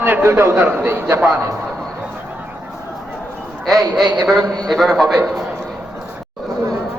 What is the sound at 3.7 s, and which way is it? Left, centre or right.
A man's voice, centre.